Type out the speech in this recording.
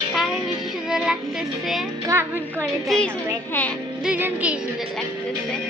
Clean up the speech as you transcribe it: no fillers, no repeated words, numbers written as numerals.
কাকে বেশি সুন্দর লাগতেছে? কমেন্ট করে জানাবেন। হ্যাঁ, দুজনকেই সুন্দর লাগতেছে।